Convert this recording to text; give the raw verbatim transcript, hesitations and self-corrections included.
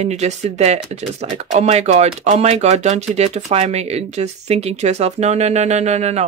And you just sit there just like, oh my god, oh my god, don't you dare to fire me, and just thinking to yourself, no, no, no, no, no, no, no.